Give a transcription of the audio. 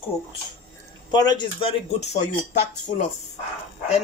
Cooked. Porridge is very good for you, packed full of.